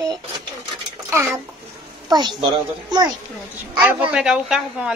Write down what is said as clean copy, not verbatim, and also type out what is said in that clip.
Água. Pai. Bora, Antônio. Mãe. Pronto, gente. Aí eu vou pegar o carvão.